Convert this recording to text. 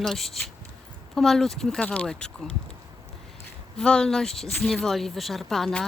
Wolność po malutkim kawałeczku. Wolność z niewoli wyszarpana.